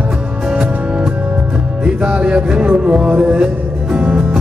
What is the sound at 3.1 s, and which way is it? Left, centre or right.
Speech, right.